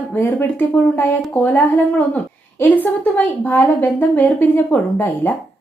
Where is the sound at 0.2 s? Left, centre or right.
Left.